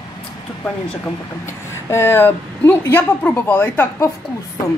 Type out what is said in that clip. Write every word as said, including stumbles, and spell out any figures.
Тут поменьше конфорка. Э, ну, я попробовала. Итак, по вкусу.